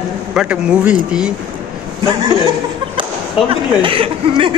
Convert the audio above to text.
But movie थी। समझ नहीं आई।